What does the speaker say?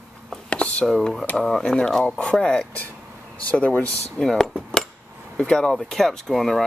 So, and they're all cracked. So there was, you know, we've got all the caps going the right.